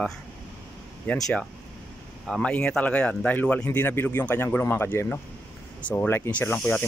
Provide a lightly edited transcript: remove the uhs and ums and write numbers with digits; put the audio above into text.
Yan siya. Maingay talaga yan dahil hindi na bilog yung kanyang gulong mga ka-GM, no? So like and share lang po yung ating